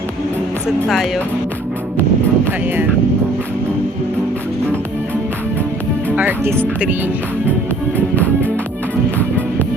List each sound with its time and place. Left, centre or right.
0.9 s speech: centre
2.0 s music: right
6.1 s speech: right